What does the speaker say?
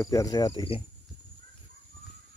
Biar sehat iki.